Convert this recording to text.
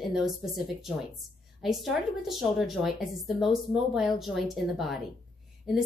In those specific joints. I started with the shoulder joint as it's the most mobile joint in the body. In the